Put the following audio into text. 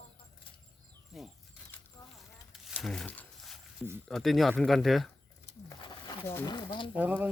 นี่ครับ เอาเต้นยอดเพิ่นก่อนเถอะ ดอกมันอยู่บ้าน เออมาเบิ่ง